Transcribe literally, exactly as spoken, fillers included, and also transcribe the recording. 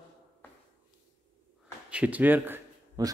Четверг.